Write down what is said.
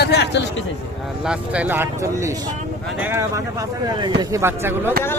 48 KG. Last চাইলো 48। দেখি বাচ্চাগুলো।